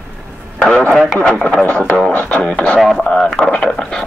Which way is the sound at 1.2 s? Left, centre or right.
Centre.